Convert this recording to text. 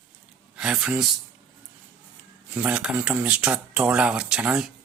Hi friends, welcome to Mister Thozha our channel.